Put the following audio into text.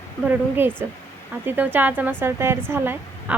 भरडून घ्यायचं. आता इथं चहाचा मसाला तयार झाला आहे.